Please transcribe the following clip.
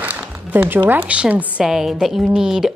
The directions say that you need